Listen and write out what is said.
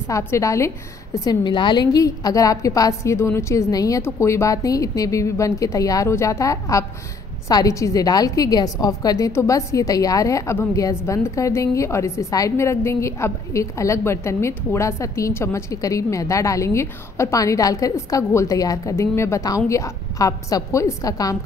हिसाब से डालें, इसे मिला लेंगी। अगर आपके पास ये दोनों चीज़ नहीं है तो कोई बात नहीं, इतने भी बन के तैयार हो जाता है। आप सारी चीज़ें डाल के गैस ऑफ कर दें तो बस ये तैयार है। अब हम गैस बंद कर देंगे और इसे साइड में रख देंगे। अब एक अलग बर्तन में थोड़ा सा 3 चम्मच के करीब मैदा डालेंगे और पानी डालकर इसका घोल तैयार कर देंगे। मैं बताऊंगी आप सबको इसका काम।